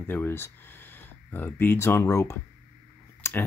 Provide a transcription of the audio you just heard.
There was beads on rope.